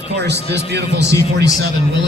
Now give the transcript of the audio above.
Of course, this beautiful C-47 will